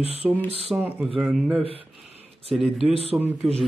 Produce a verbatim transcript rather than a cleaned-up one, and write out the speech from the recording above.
Psaume cent vingt-neuf. C'est les deux psaumes que je